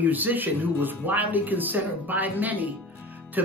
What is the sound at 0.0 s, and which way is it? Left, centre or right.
Speech, right.